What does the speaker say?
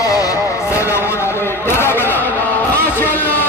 सलाम। जज़ाकल्लाह। माशाअल्लाह।